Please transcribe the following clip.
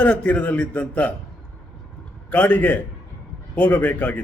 ತೀರದಲ್ಲಿದ್ದಂಥ ಕಾಡಿಗೆ ಹೋಗಬೇಕಾಗಿತ್ತು.